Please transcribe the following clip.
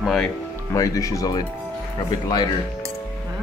My dish is a bit lighter.